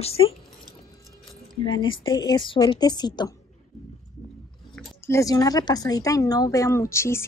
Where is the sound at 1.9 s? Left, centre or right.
Centre.